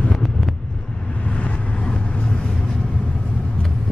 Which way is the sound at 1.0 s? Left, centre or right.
Left.